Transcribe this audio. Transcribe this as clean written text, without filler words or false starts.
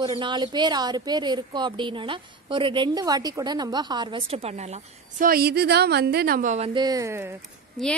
ஒரு 4 பேர் 6 பேர் இருக்கோம் அப்படின்னா ஒரு 2 வாட்டி கூட நம்ம ஹார்வெஸ்ட் பண்ணலாம். ஸோ இதுதான் வந்து நம்ம வந்து ஏன்.